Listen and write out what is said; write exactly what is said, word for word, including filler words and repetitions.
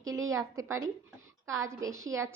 বিকেলেই আসতে পারি, কাজ বেশি আছে।